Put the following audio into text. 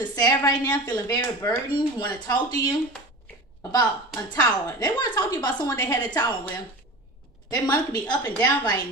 Sad right now, feeling very burdened, want to talk to you about a tower. They want to talk to you about someone they had a tower with. Their money could be up and down right